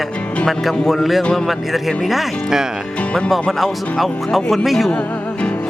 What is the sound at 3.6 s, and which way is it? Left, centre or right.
Speech, centre.